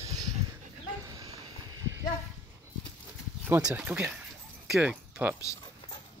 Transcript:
Come on. Yeah. Come on, Tilly. Go get it. Good pups.